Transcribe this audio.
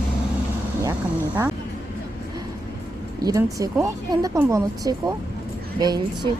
예약합니다. 이름 치고 핸드폰 번호 치고 메일 치고.